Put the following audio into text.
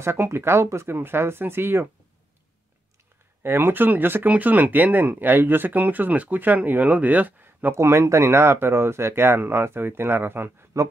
Sea complicado, pues que sea sencillo. Yo sé que muchos me entienden, yo sé que muchos me escuchan y ven los videos, no comentan ni nada, pero se quedan: "No, este güey tiene la razón". No.